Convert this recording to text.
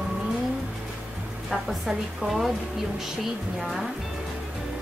Name. Tapos sa likod, yung shade niya.